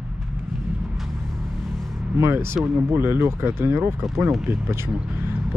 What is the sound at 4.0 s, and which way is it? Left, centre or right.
Speech, centre.